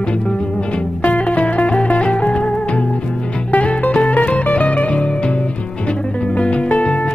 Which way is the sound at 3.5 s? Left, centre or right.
Left.